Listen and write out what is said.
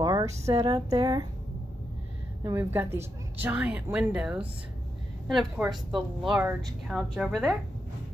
Bar set up there. And we've got these giant windows. And of course the large couch over there.